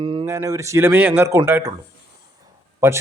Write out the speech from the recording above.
ഇങ്ങനെ ഒരു ശീലമേ അങ്ങേർക്ക് ഉണ്ടായിട്ടുള്ളൂ. പക്ഷേ.